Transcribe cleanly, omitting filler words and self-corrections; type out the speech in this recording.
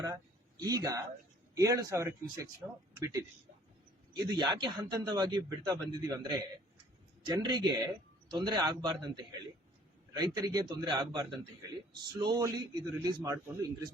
ಈಗ 7,000 ಕ್ಯೂಸೆಕ್ಸ್ ಬಿಟ್ಟಿದೆ. ಇದು ಯಾಕೆ ಹಂತ ಹಂತವಾಗಿ ಬಿಡ್ತಾ ಬಂದಿದೀವಿ ಅಂದ್ರೆ, ಜನರಿಗೆ ತೊಂದರೆ ಆಗಬಾರ್ದಂತ ಹೇಳಿ, ರೈತರಿಗೆ ತೊಂದರೆ ಆಗಬಾರ್ದಂತ ಹೇಳಿ ಸ್ಲೋಲಿ ಇದು ರಿಲೀಸ್ ಮಾಡಿಕೊಂಡು ಇನ್ಕ್ರೀಸ್.